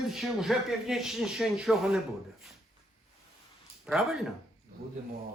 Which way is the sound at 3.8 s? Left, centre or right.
Centre.